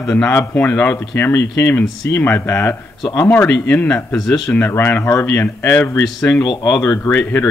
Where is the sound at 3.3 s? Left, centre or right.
Left.